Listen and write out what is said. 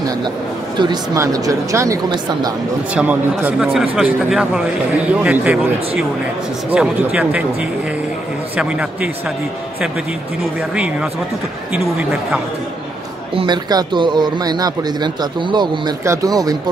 Tourist Manager. Gianni, come sta andando? Siamo all'interno La situazione sulla città di Napoli è in netta evoluzione, siamo tutti attenti e siamo in attesa sempre di nuovi arrivi, ma soprattutto di nuovi mercati. Un mercato, ormai Napoli è diventato un luogo, un mercato nuovo, importante.